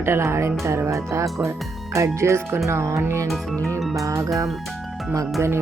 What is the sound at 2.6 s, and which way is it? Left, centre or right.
Speech, right.